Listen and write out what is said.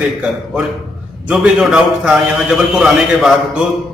देखकर और जो भी जो डाउट था यहाँ जबलपुर आने के बाद दो